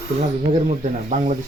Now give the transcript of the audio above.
খুলনা বিভাগের মধ্যে না, বাংলাদেশ।